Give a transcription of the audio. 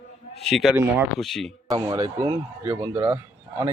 শিকারি মহা খুশি। আসসালামু আলাইকুম প্রিয় বন্ধুরা, অনেক।